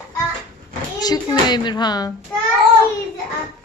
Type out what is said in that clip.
Çıkmıyor Emirhan.